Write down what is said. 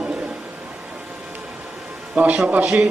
পাশাপাশি।